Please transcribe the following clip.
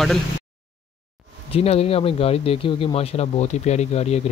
Model. जी नाज़रीन, आपने गाड़ी देखी होगी, माशाल्लाह बहुत ही प्यारी गाड़ी है।